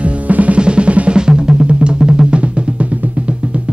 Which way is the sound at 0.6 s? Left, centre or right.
Right.